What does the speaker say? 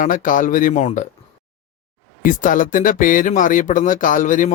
Calvary mount. ഈ സ്ഥലത്തിന്റെ പേരും അറിയപ്പെടുന്നത് കാൽവരി.